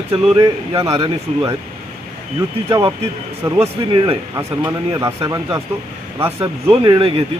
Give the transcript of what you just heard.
चलो रे या नाऱ्याने सुरू आहेत. युतीच्या बाबतीत सर्वस्वी निर्णय हा सन्माननीय राजसाहेबांचा असतो. राजसाहेब जो निर्णय घेतील.